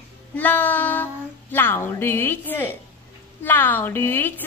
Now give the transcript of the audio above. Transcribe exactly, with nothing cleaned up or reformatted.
了老驴子，老驴子。